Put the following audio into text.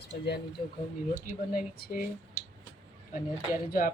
મજાની જો ઘઉંની રોટલી બનાવી છે. અને અત્યારે જો.